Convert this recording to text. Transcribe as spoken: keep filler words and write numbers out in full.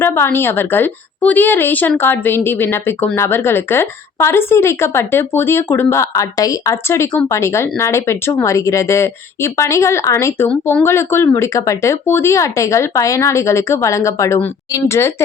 சக்கரபாணி அவர்கள் புதிய ration card வேண்டி விண்ணப்பிக்கும் நபர்களுக்கு பரிசீலிக்கப்பட்டு புதிய குடும்ப அட்டை அச்சடிக்கும் பணிகள் நடைபெற்று வருகிறது. இப்பணிகள் அனைத்தும் பொங்கலுக்குள் முடிக்கப்பட்டு புதிய அட்டைகள் பயனாளிகளுக்கு வழங்கப்படும் என்று.